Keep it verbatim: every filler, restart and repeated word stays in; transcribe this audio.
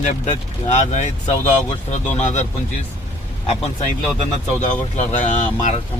पंजाब डख. आज आहे चौदा ऑगस्ट दोन हजार पंचवीस. आपण सांगितलं होतं ना, चौदा ऑगस्टला रा- महाराष्ट्र.